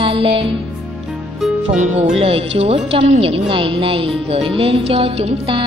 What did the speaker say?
Phụng vụ lời Chúa trong những ngày này gợi lên cho chúng ta.